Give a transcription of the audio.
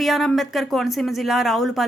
BR Ambedkar Konaseema జిల్లా రావులపాలెం.